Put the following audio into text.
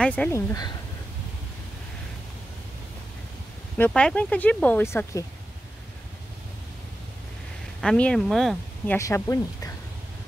Mas é lindo. Meu pai aguenta de boa isso aqui. A minha irmã ia achar bonita.